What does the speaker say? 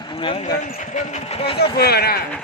เบิ่งโซเฟอร์น่ะ